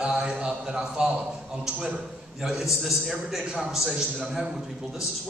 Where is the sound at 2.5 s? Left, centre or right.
Centre.